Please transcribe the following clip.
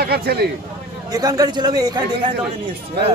ছেলে? এখানকারই ছেলে, আমি এখানে আমাদের নিয়ে এসেছি। হ্যাঁ।